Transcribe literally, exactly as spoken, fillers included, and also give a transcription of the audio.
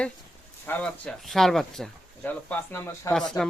ষাঁড় বাচ্চা। ষাঁড় বাচ্চা। এটা হলো পাঁচ নাম্বার ষাঁড় বাচ্চা। পাঁচ।